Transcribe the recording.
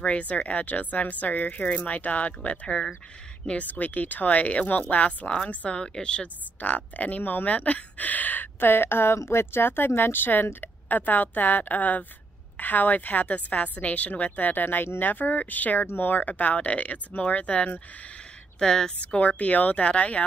Razor edges. I'm sorry you're hearing my dog with her new squeaky toy. It won't last long, so it should stop any moment. But with death, I mentioned about that of how I've had this fascination with it, and I never shared more about it. It's more than the Scorpio that I am.